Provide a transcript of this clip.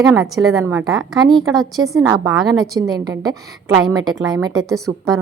నచ్చలేదనమాట. కానీ ఇక్కడ వచ్చేసి నాకు బాగా నచ్చింది ఏంటంటే క్లైమేట్ అయితే సూపర్.